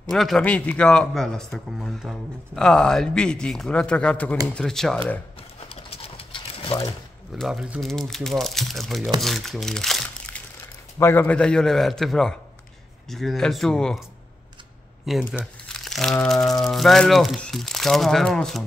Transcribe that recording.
Un'altra mitica. Bella sta command tower. Ah, il beating, un'altra carta con intrecciare. Vai, l'apri tu l'ultimo e poi io apro l'ultimo io. Vai col medaglione verde, fra. Ci crede È il nessuno. Tuo. Niente. Bello. Counter. No, non lo so.